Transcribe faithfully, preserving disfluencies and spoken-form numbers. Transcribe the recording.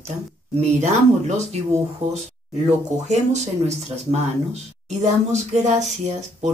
Miramos los dibujos, lo cogemos en nuestras manos y damos gracias por